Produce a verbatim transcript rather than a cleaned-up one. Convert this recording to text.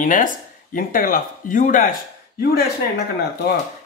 Minus integral of u dash. U டேஷ்னா என்ன கண்ணு அர்த்தம்?